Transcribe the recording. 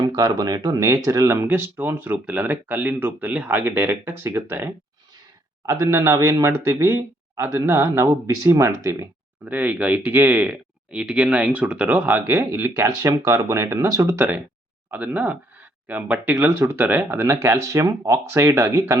Carbonate ನೇಚರಲ್ಲಿ ನಮಗೆ stones ರೂಪದಲ್ಲಿ, ಅಂದರೆ ಕಲ್ಲಿನ ರೂಪದಲ್ಲಿ ಹಾಗೆ ಡೈರೆಕ್ಟಾಗಿ ಸಿಗುತ್ತೆ. ಅದನ್ನು ನಾವೇನು ಮಾಡ್ತೀವಿ? ಅದನ್ನು ನಾವು ಬಿಸಿ ಮಾಡ್ತೀವಿ. ಅಂದರೆ ಈಗ ಇಟ್ಟಿಗೆನ ಹೆಂಗೆ ಸುಡ್ತಾರೋ ಹಾಗೆ ಇಲ್ಲಿ ಕ್ಯಾಲ್ಶಿಯಂ ಕಾರ್ಬೋನೇಟನ್ನು ಸುಡ್ತಾರೆ. ಅದನ್ನು ಬಟ್ಟಿಗಳಲ್ಲಿ ಸುಡ್ತಾರೆ. ಅದನ್ನು ಕ್ಯಾಲ್ಶಿಯಂ ಆಕ್ಸೈಡ್ ಆಗಿ.